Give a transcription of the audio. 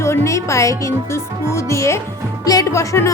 জন্যেই পায়ে কিন্তু স্ক্রু দিয়ে প্লেট বসানো।